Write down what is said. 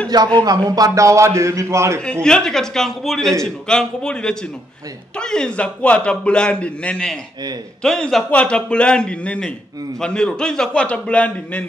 Jako nga mumpadde award 10,000. Yati kati kankubuulire kino, kankubuulire kino. Toyinza kukwata brand nnene. Toyinza kukwata brand nnene. Fanero, toyinza kukwata brand nnene.